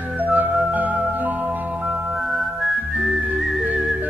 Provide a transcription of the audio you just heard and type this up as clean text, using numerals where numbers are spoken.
(no speech)